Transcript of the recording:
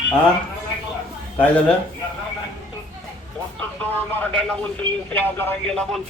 हा, काय झालं? तो मराठ्यांना बोलतोय, त्या जरांगेला बोलतोय.